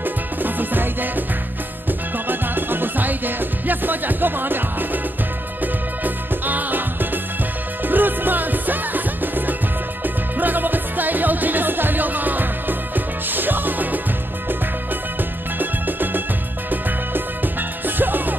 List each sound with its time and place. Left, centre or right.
0.0 s music: right
15.6 s music: right